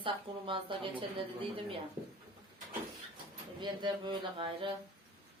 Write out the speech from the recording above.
Kurumaz da geçen de dediydim ya. Ben de böyle gayrı.